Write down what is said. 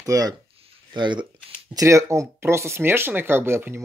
Так. Так. Интересно, он просто смешанный, как бы я понимаю.